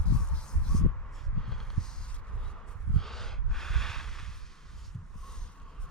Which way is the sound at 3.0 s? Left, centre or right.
Centre.